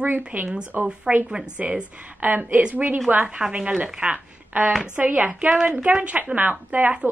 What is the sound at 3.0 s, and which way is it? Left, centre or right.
Speech, right.